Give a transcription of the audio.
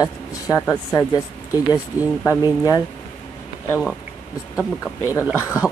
Shoutout kay Justin Paminyal. Ewan, basta magkapera lang ako.